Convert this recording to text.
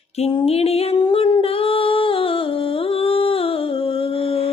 കിങ്ങിണിയങ്ങുണ്ടോ?